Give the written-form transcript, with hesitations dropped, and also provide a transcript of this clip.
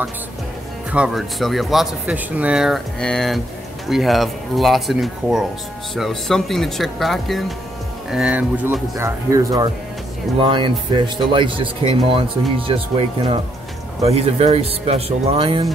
Covered. So we have lots of fish in there, and we have lots of new corals. So something to check back in. And would you look at that? Here's our lionfish. The lights just came on, so he's just waking up. But he's a very special lion.